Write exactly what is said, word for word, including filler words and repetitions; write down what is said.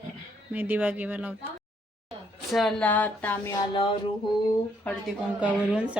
मी दिवा गिवा लावतो. चला, आता आम्ही आलो रुहू हळदी कुंकावरून.